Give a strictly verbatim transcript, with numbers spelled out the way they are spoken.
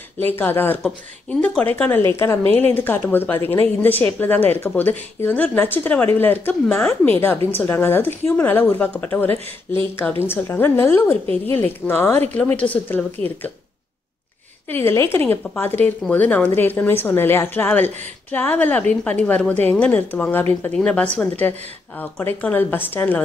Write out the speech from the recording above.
லேக்காக தான் இருக்கும். இந்த கொடைக்கானல் லேக்கை நான் மேலேருந்து காட்டும்போது பார்த்தீங்கன்னா இந்த ஷேப்பில் தாங்க இருக்க போது. இது வந்து ஒரு நட்சத்திர வடிவில் இருக்க மேன் மேடு அப்படின்னு சொல்கிறாங்க. அதாவது ஹியூமனால் உருவாக்கப்பட்ட ஒரு லேக் அப்படின்னு சொல்கிறாங்க. நல்ல ஒரு பெரிய லேக்குங்க, ஆறு கிலோமீட்டர் சுற்றளவுக்கு இருக்குது. சரி, இந்த லேக்கை நீங்கள் இப்போ பார்த்துட்டே இருக்கும்போது நான் வந்துட்டு ஏற்கனவே சொன்னேன் இல்லையா, ட்ராவல் ட்ராவல் அப்படின்னு பண்ணி வரும்போது எங்கே நிறுத்துவாங்க அப்படின்னு பார்த்தீங்கன்னா பஸ் வந்துட்டு கொடைக்கானல் பஸ் ஸ்டாண்டில்.